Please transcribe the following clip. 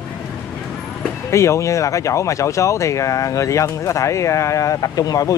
Ví dụ như là cái chỗ mà xổ số thì người dân có thể tập trung vào.